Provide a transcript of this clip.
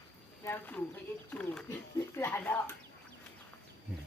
เจ้าถูกก็อีถูกหลานดอก.